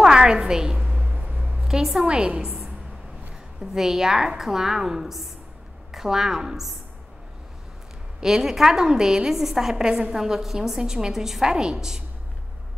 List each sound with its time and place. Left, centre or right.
0.0 s a sound: centre
1.4 s a sound: right
1.7 s a woman's voice: centre
2.0 s a woman's voice: centre
3.7 s a woman's voice: centre
8.2 s a woman's voice: centre